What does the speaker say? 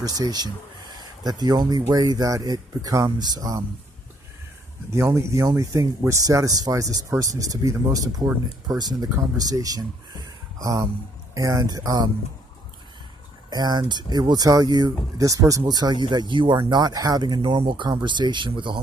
Conversation, that the only way that it becomes, the only thing which satisfies this person is to be the most important person in the conversation, and it will tell you, this person will tell you that you are not having a normal conversation with a